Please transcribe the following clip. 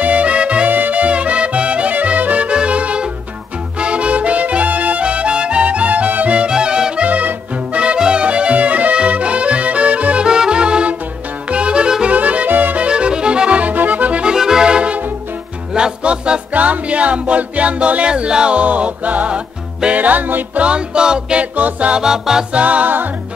Las cosas cambian volteándoles la hoja, verán muy pronto qué cosa va a pasar.